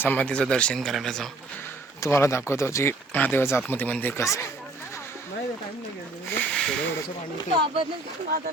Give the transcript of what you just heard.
समाधीचं दर्शन करायला जाऊ. तुम्हाला दाखवतो जी महादेवाचं आतमध्ये मंदिर कसं आहे.